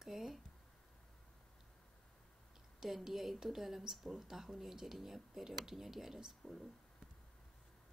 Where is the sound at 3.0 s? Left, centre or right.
Centre.